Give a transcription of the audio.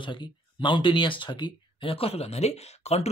छ कि माउन्टेनियस छ कि होइन, कस्तो छ भन्दाखेरि कन्टुर।